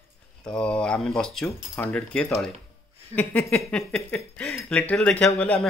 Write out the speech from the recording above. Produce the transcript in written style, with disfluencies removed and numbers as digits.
ତ ଆମେ ବସିଛୁ 100K ତଳେ। ଲିଟରାଲି ଦେଖିବାକୁ ଗଲେ ଆମେ।